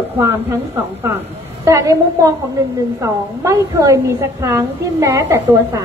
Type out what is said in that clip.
ความทั้งสองฝั่ง แต่ในมุมมองของ 112 ไม่เคยมีสักครั้งที่แม้แต่ตัวศาล